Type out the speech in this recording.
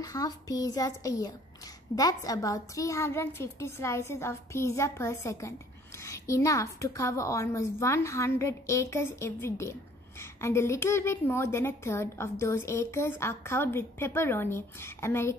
Half pizzas a year. That's about 350 slices of pizza per second. Enough to cover almost 100 acres every day. And a little bit more than a third of those acres are covered with pepperoni, America's